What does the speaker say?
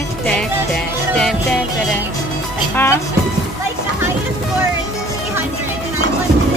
Dun, dun, dun, dun, dun, dun. Huh? Like the highest score is 300, and I won.